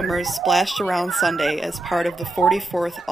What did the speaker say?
Swimmers splashed around Sunday as part of the 44th.